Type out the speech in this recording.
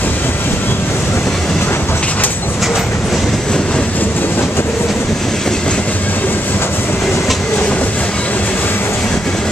(no speech)